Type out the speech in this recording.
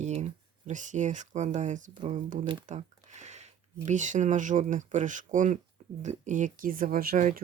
Росія складає зброю, буде так. Більше нема жодних перешкод, які заважають.